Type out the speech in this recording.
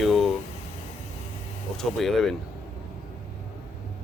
October 11.